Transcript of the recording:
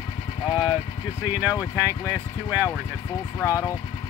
Just so you know, a tank lasts 2 hours at full throttle.